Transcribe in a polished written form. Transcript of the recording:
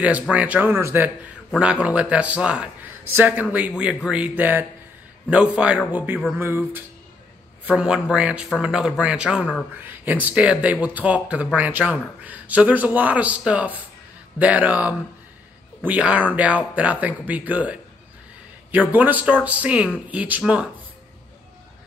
As branch owners that we're not going to let that slide. Secondly, we agreed that no fighter will be removed from one branch from another branch owner. Instead, they will talk to the branch owner. So there's a lot of stuff that we ironed out that I think will be good. You're going to start seeing each month.